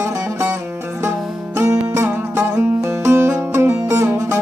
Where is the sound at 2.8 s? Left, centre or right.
Right.